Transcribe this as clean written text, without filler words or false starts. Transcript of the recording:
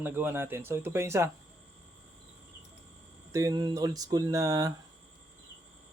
Nagawa natin. So ito pa yung isa. Ito yung old school na.